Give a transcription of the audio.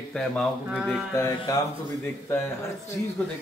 देखता है, माँ को भी देखता है, काम को भी देखता है, हर चीज को देखता।